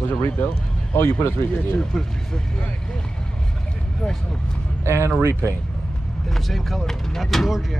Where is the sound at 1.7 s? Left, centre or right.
Centre.